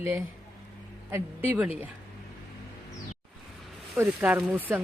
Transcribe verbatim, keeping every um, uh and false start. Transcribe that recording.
അല്ലേ? അടിപൊളിയാ. ഒരു കർമൂസ.